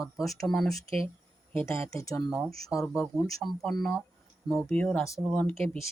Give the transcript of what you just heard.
পথভ্রষ্ট মানুষকে হেদায়েতের জন্য সর্বগুণসম্পন্ন নবী ও রাসূলগণকে।